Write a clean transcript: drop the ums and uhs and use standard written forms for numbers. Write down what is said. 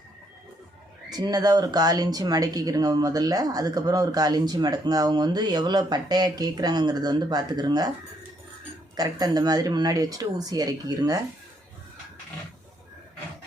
சின்னதாக ஒரு 1/4 இன்ச்சு மடக்கிக்கிறங்க முதல்ல. அதுக்கப்புறம் ஒரு 1/4 இன்ச்சு மடக்குங்க. அவங்க வந்து எவ்வளோ பட்டையாக கேட்குறாங்கங்கிறத வந்து பார்த்துக்கிறங்க. கரெக்டாக இந்த மாதிரி முன்னாடி வச்சுட்டு ஊசி இறக்கிக்கிறங்க.